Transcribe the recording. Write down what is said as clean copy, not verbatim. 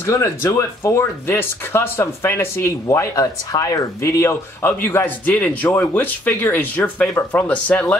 Gonna do it for this custom fantasy white attire video. I hope you guys did enjoy. Which figure is your favorite from the set? Let